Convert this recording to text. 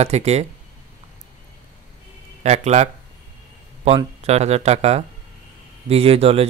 থেকে 1,50,000 টাকা বিজয়ী দলের।